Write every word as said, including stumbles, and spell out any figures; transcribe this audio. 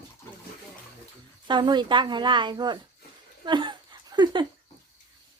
สาวหนุ่ยตักให้หลายโพด